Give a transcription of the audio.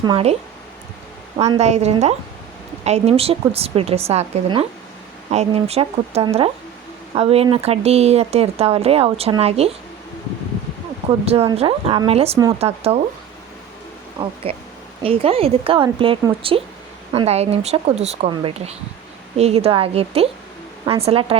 ಮಾಡಿ ಒಂದು 5ರಿಂದ 5 ನಿಮಿಷ ಕುದಿಸ್ಬಿಡ್ರಿ ಸಾಕು. ಇದನ್ನು 5 ನಿಮಿಷ ಕುತ್ತಂದ್ರೆ ಅವೇನು ಕಡ್ಡಿ ಅತ್ತೆ ಇರ್ತಾವಲ್ಲ ರೀ, ಅವು ಚೆನ್ನಾಗಿ ಕುದ್ದು ಅಂದ್ರೆ ಆಮೇಲೆ ಸ್ಮೂತ್ ಆಗ್ತಾವೆ. ಓಕೆ, ಈಗ ಇದಕ್ಕೆ ಒಂದು ಪ್ಲೇಟ್ ಮುಚ್ಚಿ ಒಂದು 5 ನಿಮಿಷ ಕುದಿಸ್ಕೊಂಬಿಡ್ರಿ. ಈಗ ಇದು ಆಗೈತಿ. ಒಂದ್ಸಲ ಟ್ರೈ.